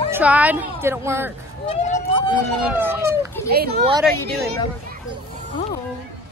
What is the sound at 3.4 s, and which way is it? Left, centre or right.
Speech, right.